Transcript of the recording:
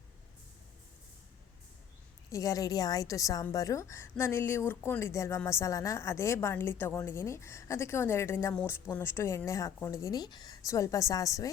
ಈಗ ರೆಡಿ ಆಯಿತು ಸಾಂಬಾರು. ನಾನಿಲ್ಲಿ ಹುರ್ಕೊಂಡಿದ್ದೆ ಅಲ್ವಾ ಮಸಾಲಾನ, ಅದೇ ಬಾಣಲಿ ತೊಗೊಂಡಿದ್ದೀನಿ. ಅದಕ್ಕೆ ಒಂದು 2ರಿಂದ 3 ಸ್ಪೂನಷ್ಟು ಎಣ್ಣೆ ಹಾಕ್ಕೊಂಡಿದ್ದೀನಿ. ಸ್ವಲ್ಪ ಸಾಸಿವೆ.